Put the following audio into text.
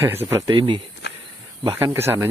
Seperti ini. Bahkan kesananya.